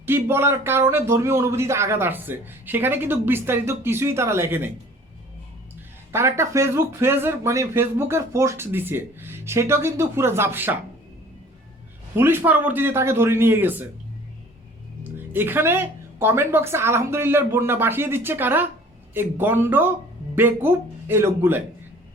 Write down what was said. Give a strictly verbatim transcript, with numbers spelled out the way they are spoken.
কি বলার কারণে ধর্মীয় অনুভূতিতে আঘাত আসছে, সেখানে কিন্তু বিস্তারিত কিছুই তারা লেখে নেই। তার একটা ফেসবুক পেজের মানে ফেসবুকের পোস্ট দিছে, সেটাও কিন্তু পুরো ঝাপসা। পুলিশ পরবর্তীতে তাকে ধরে নিয়ে গেছে। এখানে কমেন্ট বক্সে আলহামদুলিল্লাহর বন্যা বাসিয়ে দিচ্ছে কারা? এই গন্ড বেকুব এই লোকগুলাই।